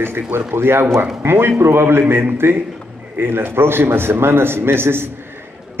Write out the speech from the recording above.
Este cuerpo de agua. Muy probablemente en las próximas semanas y meses.